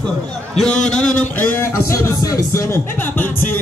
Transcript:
Yo, nananom, ɛyɛ aso abusua mesrɛ mo ntie.